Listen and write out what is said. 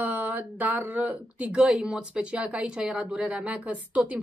Dar tigăi în mod special, că aici era durerea mea, că tot timpul.